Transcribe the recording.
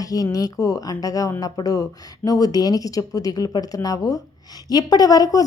నీకు అండగా ఉన్నప్పుడు నువ్వు దేనికి చెప్పు దిగులు పడుతున్నావు? ఇప్పటి వరకు.